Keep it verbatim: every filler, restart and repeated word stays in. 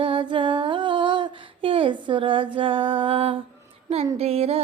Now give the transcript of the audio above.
ராஜா, இயேசு ராஜா, நன்றி.